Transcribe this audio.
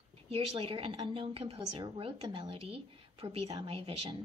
Years later, an unknown composer wrote the melody for Be Thou My Vision.